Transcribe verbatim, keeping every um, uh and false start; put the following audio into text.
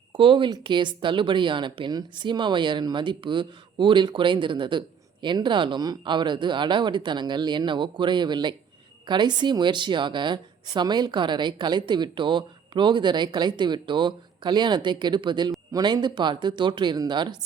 கோவில் கேஸ் தள்ளுபடியான பின் சீமாவையரின் மதிப்பு ஊரில் குறைந்திருந்தது. என்றாலும் அவரது அடாவடித்தனங்கள் என்னவோ குறையவில்லை. கடைசி முயற்சியாக சமையல்காரரைக் கலைத்துவிட்டோ புரோகிதரைக் கலைத்துவிட்டோ கல்யாணத்தைக் கெடுப்பதில் முனைந்து பார்த்துத் தோற்றிருந்தார்.